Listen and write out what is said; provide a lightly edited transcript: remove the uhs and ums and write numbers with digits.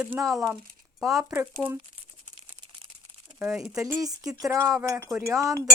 Поєднала паприку, італійські трави, коріандр.